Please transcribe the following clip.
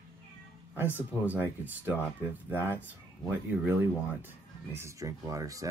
I suppose I could stop if that's what you really want, Mrs. Drinkwater said.